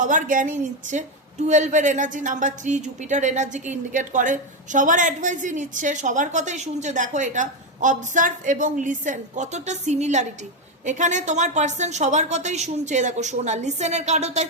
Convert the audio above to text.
সবার জ্ঞানই নিচ্ছে। 12-এর energy, number 3 Jupiter এনার্জিকে indicate করে। সবার অ্যাডভাইসই নিচ্ছে, সবার কথাই শুনছে। দেখো এটা অবজার্ভ এবং লিসেন কতটা সিমিলারিটি। এখানে তোমার পার্সন সবার কথাই শুনছে। দেখো শোনা, লিসেনের কার্ডও তাই।